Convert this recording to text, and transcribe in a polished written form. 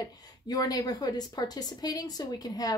your neighborhood is participating so we can have